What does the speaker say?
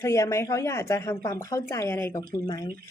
ลียร์ไหมเขาอยากจะทำความเข้าใจอะไรกับคุณไหม